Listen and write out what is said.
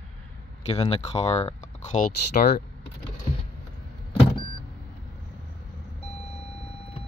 Giving the car a cold start.